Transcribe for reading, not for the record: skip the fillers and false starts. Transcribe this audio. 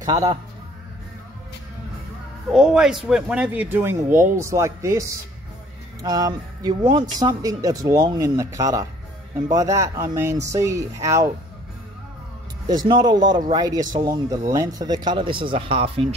Cutter. Always, whenever you're doing walls like this, you want something that's long in the cutter. And by that I mean, see how there's not a lot of radius along the length of the cutter. This is a half inch.